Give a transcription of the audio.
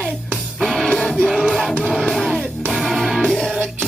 Give you reparate.